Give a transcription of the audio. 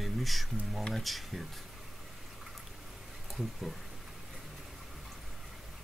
Neymiş? Malachite. Copper.